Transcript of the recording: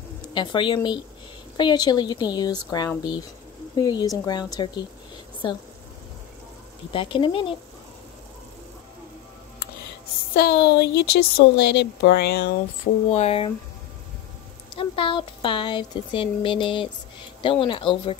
And for your meat, for your chili, you can use ground beef. We are using ground turkey. So be back in a minute. So you just let it brown for about 5 to 10 minutes. Don't want to overcook.